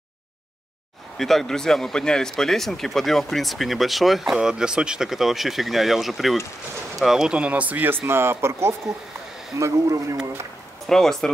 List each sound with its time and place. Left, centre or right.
1.1 s speech: centre; by 10.1 s right
10.9 s speech: centre